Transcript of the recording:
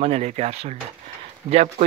अलैका या रसूलुल्लाह। जब कोई।